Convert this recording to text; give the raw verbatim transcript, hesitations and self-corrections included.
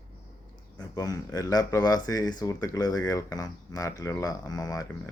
അപ്പം എല്ലാ പ്രവാസി സുഹൃത്തുക്കളും ഇത് കേൾക്കണം, നാട്ടിലുള്ള അമ്മമാരും.